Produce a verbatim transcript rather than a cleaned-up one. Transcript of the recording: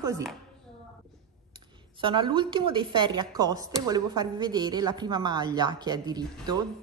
Così. Sono all'ultimo dei ferri a coste, volevo farvi vedere la prima maglia che è diritto.